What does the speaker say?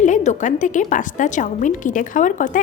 দোকান থেকে pasta chowmein কিনে খাওয়ার কথা।